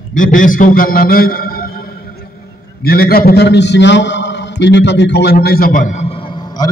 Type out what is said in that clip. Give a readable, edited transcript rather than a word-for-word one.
बे बेसखौ गाननानै गेलेग्रा फोथारनि सिङाव फैनो थाखाय खावलायहरनाय जाबाय।